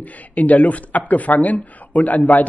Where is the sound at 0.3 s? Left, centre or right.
Left.